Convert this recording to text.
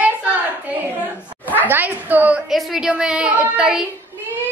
Guys तो इस video में इतना ही।